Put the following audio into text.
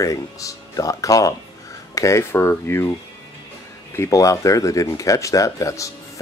Fairings.com. Okay, for you people out there that didn't catch that, that's